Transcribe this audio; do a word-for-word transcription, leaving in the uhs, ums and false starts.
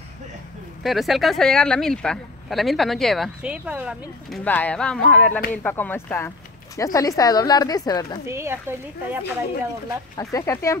Pero se alcanza a llegar la milpa. Para la milpa no lleva. Sí, para la milpa. Vaya, vamos a ver la milpa cómo está. Ya está lista de doblar, dice, ¿verdad? Sí, ya estoy lista ya para ir a doblar. Así es que a tiempo.